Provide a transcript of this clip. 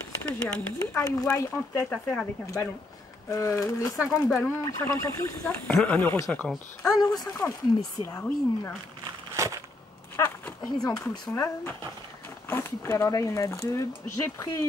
Parce que j'ai un DIY en tête à faire avec un ballon. Les 50 ballons, 50 centimes, c'est ça? 1,50 €. 1,50 €. Mais c'est la ruine. Ah, les ampoules sont là. Ensuite, alors là, il y en a deux. J'ai pris